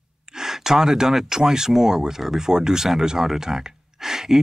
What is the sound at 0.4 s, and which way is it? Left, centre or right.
Gasp, centre.